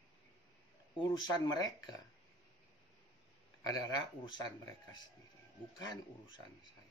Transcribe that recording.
Urusan mereka adalah urusan mereka sendiri, bukan urusan saya.